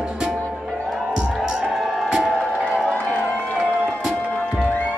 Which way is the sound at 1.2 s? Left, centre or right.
Centre.